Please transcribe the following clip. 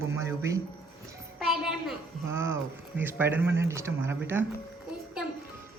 బొమ్మ చూపి. Spider Man. Wow, నీకు స్పైడర్ మ్యాన్ అంటే ఇష్టం మారా బేటా? ఇష్టం.